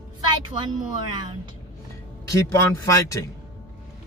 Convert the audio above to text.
Fight one more round. Keep on fighting.